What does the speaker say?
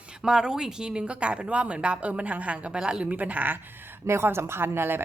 มารู้อีกทีนึงก็กลายเป็นว่าเหมือนแบบเออมันห่างๆกันไปละหรือมีปัญหาในความสัมพันธ์อะไรแบบ